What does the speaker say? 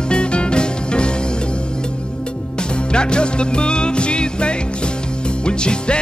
Not just the moves she makes when she's